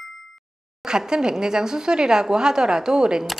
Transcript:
같은 백내장 수술이라고 하더라도 렌즈